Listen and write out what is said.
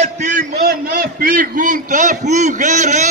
Έτοιμα να φύγουν τα φουγαρά.